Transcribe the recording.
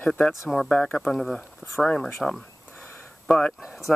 Hit that some more back up under the frame or something. But it's not.